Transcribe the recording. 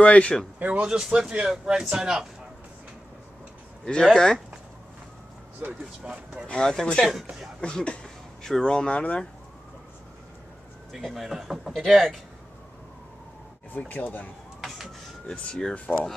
Situation. Here, we'll just flip you right side up. Is he okay? Is that a good spot to park? I think we should. Should we roll him out of there? I think he might. Hey, Derek. If we kill them, it's your fault.